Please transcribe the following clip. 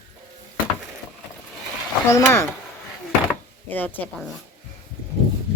போதுமா? இதை வச்சே பண்ணலாம்.